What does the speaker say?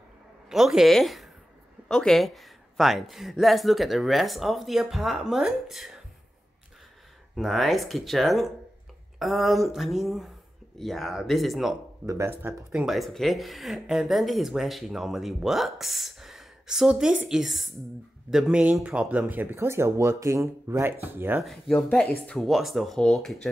Okay, fine. Let's look at the rest of the apartment. Nice kitchen. I mean, yeah, this is not the best type of thing, but it's okay. And then this is where she normally works. So this is the main problem here, because you're working right here, your back is towards the whole kitchen.